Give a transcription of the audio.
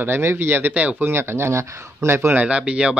Đến với video tiếp theo của Phương nha cả nhà nha. Hôm nay Phương lại ra video.